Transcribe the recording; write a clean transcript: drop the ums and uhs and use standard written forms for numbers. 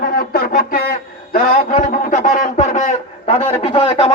সার্বভৌমত্বের পক্ষে যারা অগ্রণী ভূমিকা পালন করবে তাদের বিজয় কামনা।